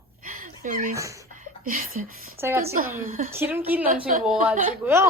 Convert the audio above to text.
여기 제가 지금 기름기 있는 음식 먹어가지고요.